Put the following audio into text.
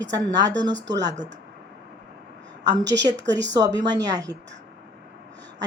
नाद नसतो लागत. आमचे शेतकरी स्वाभिमानी आहेत.